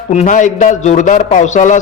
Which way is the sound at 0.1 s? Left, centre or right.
Left.